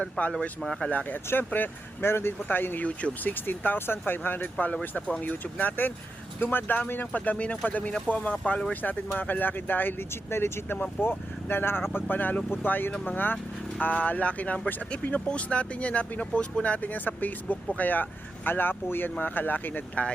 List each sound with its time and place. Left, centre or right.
0.0 s speech: centre
0.9 s speech: left
2.8 s speech: left
3.3 s speech: left
4.6 s speech: left